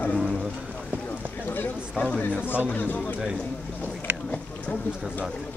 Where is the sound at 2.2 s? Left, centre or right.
Left.